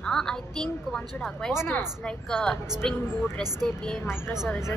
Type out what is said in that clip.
I think one should acquire skills like Spring Boot, REST API, microservices.